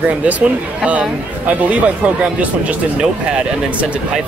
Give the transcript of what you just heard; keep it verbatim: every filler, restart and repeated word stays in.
This one. Um, I believe I programmed this one just in Notepad and then sent it Python.